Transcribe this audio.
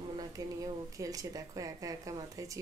মোনাকে নিয়ে ও খেলছে, দেখো একা একা মাথায়।